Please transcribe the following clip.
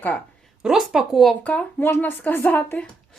Розпаковка, можна сказати.